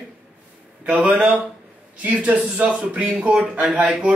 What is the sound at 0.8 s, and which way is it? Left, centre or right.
A man's voice, right.